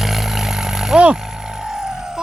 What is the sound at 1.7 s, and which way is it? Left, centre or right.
Vehicle, centre.